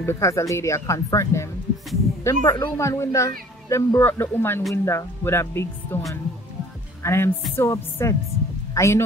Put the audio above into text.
Because a lady I confront them. Them broke the woman window. Them broke the woman window with a big stone. And I am so upset. And you know.